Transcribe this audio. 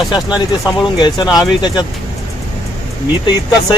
शासनाने ते सांभाळून घ्यायचं ना. आम्ही त्याच्यात, मी तर इतका.